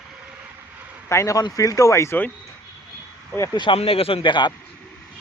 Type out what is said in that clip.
তাইন এখন ফিল্ডো আইছইন, ওই একটু সামনে গেছইন দেখাত।